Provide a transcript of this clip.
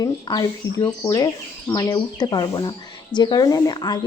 আর video করে মানে উঠতে পারবো না, যে কারণে আমি আগে।